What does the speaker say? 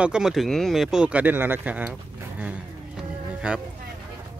เราก็มาถึงเมเปิลการ์เด้นแล้วนะครับ นี่ครับ